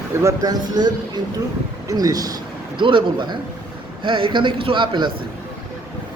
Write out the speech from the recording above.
এবার translate into English, জোরে বলবা। হ্যাঁ, এখানে কিছু আপেল আছে।